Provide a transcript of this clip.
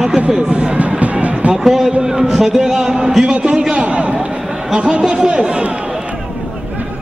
1-0 הפועל חדרה גבעת אולגה, 1-0.